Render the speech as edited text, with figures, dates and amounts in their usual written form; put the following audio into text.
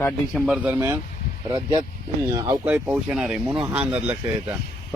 7 डिसेंबर दरम्यान राज्यात अवकाळी पाऊस येणार आहे, म्हणून हा अंदाज लक्षात यायचा.